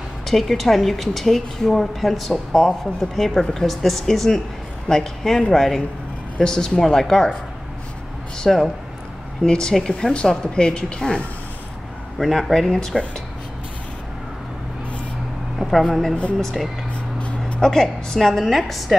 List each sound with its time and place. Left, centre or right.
0.3 s a woman's voice: centre
8.5 s a woman's voice: centre
9.4 s a woman's voice: centre
10.2 s a woman's voice: centre
10.5 s speech: left
12.2 s a woman's voice: centre
15.6 s speech: centre
17.6 s a woman's voice: centre
18.4 s a woman's voice: centre